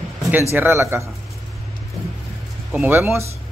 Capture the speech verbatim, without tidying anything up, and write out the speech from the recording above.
que encierra la caja. Como vemos,